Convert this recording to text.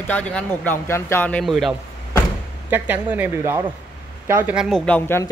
Cho chừng anh 1 đồng cho anh em 10 đồng. Chắc chắn với anh em điều đó rồi. Cho chừng anh 1 đồng cho anh.